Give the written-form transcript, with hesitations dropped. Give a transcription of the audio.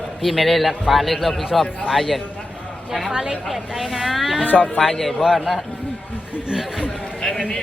พี่ไม่ได้รักฟ้าเล็กแล้วพี่ชอบฟ้าใหญ่ เดี๋ยวฟ้าเล็กเสียใจนะ พี่ชอบฟ้าใหญ่เพราะนะ